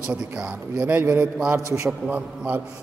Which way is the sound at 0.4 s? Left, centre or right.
Right.